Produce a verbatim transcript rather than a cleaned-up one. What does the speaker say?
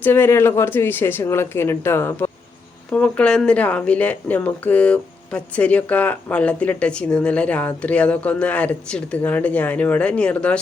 ഉച്ച വരെയുള്ള കുറച്ച് വിശേഷങ്ങളൊക്കെയാണ് കേട്ടോ. അപ്പോൾ അപ്പോൾ മക്കളെ, ഇന്ന് രാവിലെ നമുക്ക് പച്ചരിയൊക്കെ വെള്ളത്തിലിട്ട് ഇന്നലെ രാത്രി അതൊക്കെ ഒന്ന് അരച്ചെടുത്തുങ്ങാണ്ട് ഞാനിവിടെ നീർദോശ.